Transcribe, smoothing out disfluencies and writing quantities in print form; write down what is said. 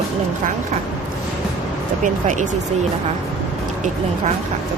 หนึ่งครั้งค่ะ จะเป็นไฟ ACC นะคะ อีกหนึ่งครั้งค่ะจะ